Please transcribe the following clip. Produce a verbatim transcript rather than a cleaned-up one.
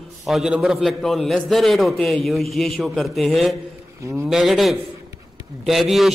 और जो number of electron less than eight होते हैं ये ये शो करते हैं नेगेटिव डेविएशन।